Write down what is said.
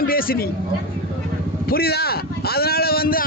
பேசு நீ, புரியுதா? அதனால வந்து.